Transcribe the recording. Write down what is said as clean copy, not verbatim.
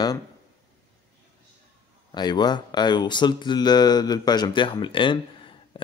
أيوه، وصلت لل page نتاعهم الآن.